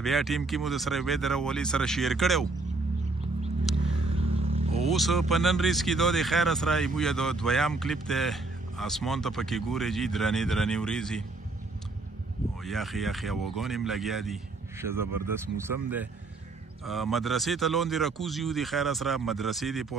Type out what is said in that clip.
بیا ټیم کې مو د سره ویدر ولې سره شیر کړو. اوس په نن ریس کې د خیر سره مو د دویم کلیپ ته اسمان ته پکې ګورې جی، درنې درنې ورېځې او یخې یخې هواګانې هم لګیا دي. ښه زبردست موسم دی. مدرسې ته لاندې راکوز یو دی خیر سره مدرسې دی.